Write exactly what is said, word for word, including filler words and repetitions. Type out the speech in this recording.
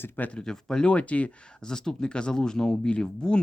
Патріотів в польоті, заступника Залужного убили в.